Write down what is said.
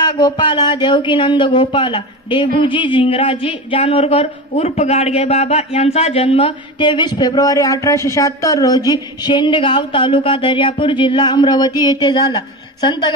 गोपाला देवकीनंद गोपाला डेबूजी झिंगराजी जानोरकर उर्फ गाडगे बाबा यांचा जन्म 23 फेब्रुवारी 1876 रोजी शेंडगाव, तालुका दर्यापूर, जिल्हा अमरावती येथे झाला. संत.